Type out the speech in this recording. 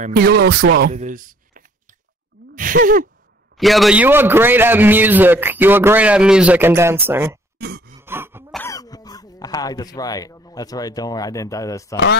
He's a little slow. It is. Yeah, but you are great at music. You are great at music and dancing. That's right. That's right. Don't worry, I didn't die this time.